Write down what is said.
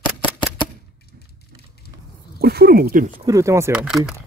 これフルも打てるんですか？フル打てますよ。